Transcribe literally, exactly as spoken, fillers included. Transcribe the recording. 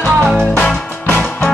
Are.